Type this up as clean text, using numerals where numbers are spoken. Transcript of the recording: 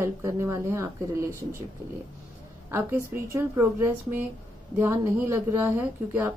Help करने वाले हैं आपके रिलेशनशिप के लिए। आपके स्पिरिचुअल प्रोग्रेस में ध्यान नहीं लग रहा है क्योंकि आप।